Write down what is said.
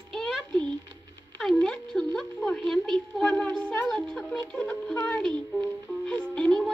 Andy. I meant to look for him before Marcella took me to the party. Has anyone